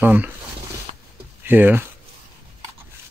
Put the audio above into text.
One here.